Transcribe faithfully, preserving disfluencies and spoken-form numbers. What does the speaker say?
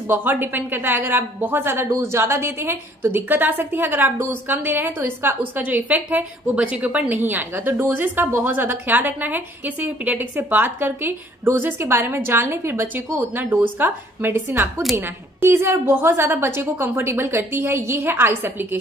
बहुत डिपेंड करता है। अगर आप बहुत ज्यादा डोज ज्यादा देते हैं तो दिक्कत आ सकती है, अगर आप डोज कम दे रहे हैं तो इसका उसका जो इफेक्ट है वो बच्चे के ऊपर नहीं आएगा। तो डोजेस का बहुत ज्यादा ख्याल रखना है। किसी पीडियाट्रिक से बात करके डोजेस के बारे में जान लें, फिर बच्चे को उतना डोज का मेडिसिन आपको देना है। चीज है और बहुत ज्यादा बच्चे को कंफर्टेबल करती है, ये है आइस एप्लीकेशन।